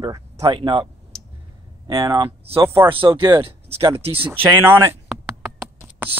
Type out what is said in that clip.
Tighten up. And so far so good. It's got a decent chain on it.